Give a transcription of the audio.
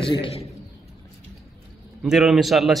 نديروا لهم ان شاء الله.